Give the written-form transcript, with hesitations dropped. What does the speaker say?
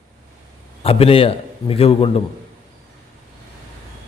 അഭിനയ മികവ് കൊണ്ടും.